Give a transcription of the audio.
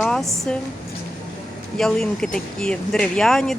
Прикраси, ялинки такі дерев'яні.